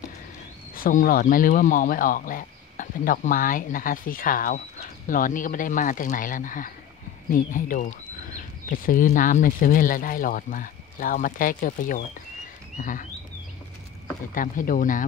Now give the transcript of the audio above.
ทรงหลอดไหมหรือว่ามองไม่ออกแล้ว เป็นดอกไม้นะคะ สีขาว หลอดนี่ก็ไม่ได้มาจากไหนแล้วนะคะ นี่ให้ดู ไปซื้อน้ำในเซเว่นแล้วได้หลอดมา เราเอามาใช้เกิดประโยชน์ นะคะ เดี๋ยวตามให้ดูนะ